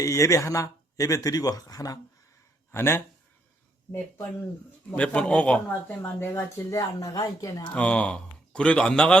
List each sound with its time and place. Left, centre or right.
0.0 s speech: left
2.7 s speech: left
4.9 s speech: left
6.0 s speech: left
6.7 s speech: left
7.7 s speech: left